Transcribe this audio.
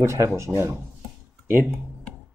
이걸 잘 보시면 it.